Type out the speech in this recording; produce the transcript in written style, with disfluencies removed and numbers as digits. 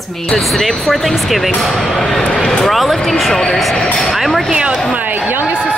So it's the day before Thanksgiving. We're all lifting shoulders. I'm working out with my youngest.